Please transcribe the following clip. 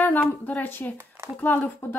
Нам, до речі, поклали в подарунок.